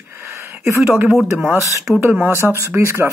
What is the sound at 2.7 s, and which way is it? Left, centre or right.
Speech, right.